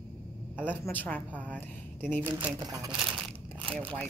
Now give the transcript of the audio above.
I left my tripod. Didn't even think about it. Got me a white.